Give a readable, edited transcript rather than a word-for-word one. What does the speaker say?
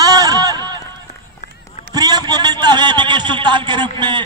और प्रियम को मिलता हुआ विकेट सुल्तान के रूप में।